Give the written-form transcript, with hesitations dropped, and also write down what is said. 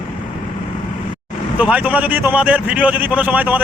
তো ভাই, তোমরা যদি তোমাদের ভিডিও যদি কোনো সময় তোমাদের